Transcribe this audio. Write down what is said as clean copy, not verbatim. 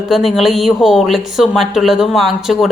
നിങ്ങൾ ഈ ഹോർലിക്സും മറ്റുള്ളതും വാങ്ങിച്ചു.